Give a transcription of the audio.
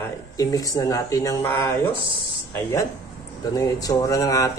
I-mix na natin ng maayos. Ayan. Ito na yung itsura ng ating